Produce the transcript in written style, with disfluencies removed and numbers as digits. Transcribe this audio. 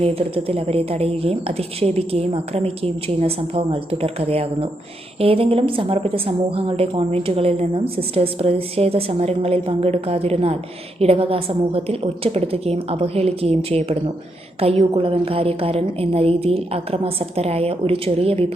നേതൃത്വത്തിൽ അവരെ തടയുകയും അധിക്ഷേപിക്കുകയും ആക്രമിക്കുകയും ചെയ്യുന്ന സംഭവങ്ങൾ തുടർക്കഥയാകുന്നു. ഏതെങ്കിലും സമർപ്പിത സമൂഹങ്ങളുടെ കോൺവെന്റുകളിൽ നിന്നും സിസ്റ്റേഴ്സ് പ്രതിഷേധ സമരങ്ങളിൽ പങ്കെടുക്കാതിരുന്നാൽ ഇടവക സമൂഹത്തിൽ ഒറ്റപ്പെടുത്തുകയും അവഹേളിക്കുകയും ചെയ്യപ്പെടുന്നു. കയ്യൂക്കുള്ളവൻ കാര്യക്കാരൻ എന്ന രീതിയിൽ അക്രമാസക്തരായ ഒരു ചെറിയ